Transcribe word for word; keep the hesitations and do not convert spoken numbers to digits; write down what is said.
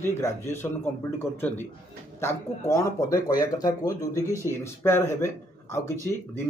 Graduation complete କରୁଛନ୍ତି, ତାଙ୍କୁ କ'ଣ ପଦେ କହିବା କଥା କୁହ, ଯେଉଁଠିକି ସେ ଇନ୍ସପାୟାର ହେବେ ଆଉ କିଛି।